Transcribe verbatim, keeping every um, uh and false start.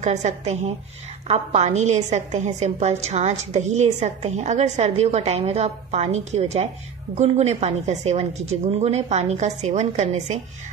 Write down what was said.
कर सकते हैं। आप पानी ले सकते हैं, सिंपल छाछ, दही ले सकते हैं। अगर सर्दियों का टाइम है तो आप पानी की बजाय गुनगुने पानी का सेवन कीजिए। गुनगुने पानी का सेवन करने से।